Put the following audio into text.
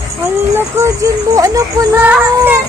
Hala ka dyan mo. Ano pala?